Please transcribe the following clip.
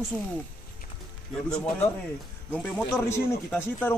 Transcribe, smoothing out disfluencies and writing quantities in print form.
Dusu. Ya, dusu motor? Dong pe motor di sini, kita sita dong.